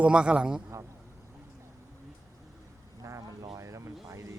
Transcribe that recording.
มาข้างหลัง ครับ หน้ามันลอยแล้วมันไปดี